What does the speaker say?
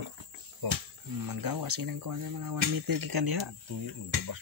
Oh. Manggawa silang kuan mga 1 meter gikan diha. Tuyo mo.